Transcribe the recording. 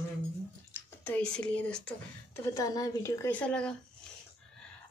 तो इसलिए दोस्तों, तो बताना वीडियो कैसा लगा।